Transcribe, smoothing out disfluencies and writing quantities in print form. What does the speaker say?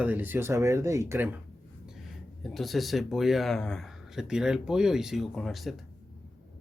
Deliciosa verde y crema. Entonces voy a retirar el pollo y sigo con la receta.